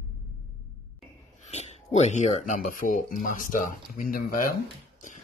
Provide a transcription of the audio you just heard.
We're here at number 4 Muster, Wyndham Vale.